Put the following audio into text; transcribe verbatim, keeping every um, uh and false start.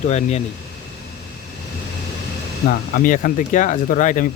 Wire নিয়ে নিই। না, আমি এখান থেকে যেহেতু রাইট, আমি।